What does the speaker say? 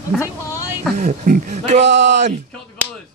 I'm too high. Come on! Can't be bothered.